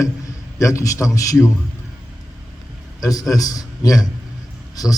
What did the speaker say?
Jakichś tam sił SS. Nie.